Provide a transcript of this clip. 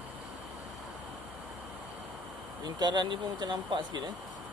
Lingkaran ni pun macam nampak sikit.